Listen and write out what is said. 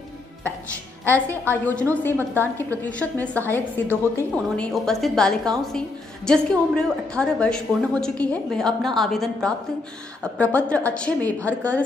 Patch. ऐसे आयोजनों से मतदान के प्रतिशत में सहायक सिद्ध होते हैं। उन्होंने उपस्थित बालिकाओं से जिसकी उम्र 18 वर्ष पूर्ण हो चुकी है वह अपना आवेदन प्राप्त प्रपत्र अच्छे में भरकर।